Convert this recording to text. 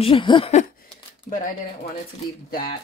But I didn't want it to be that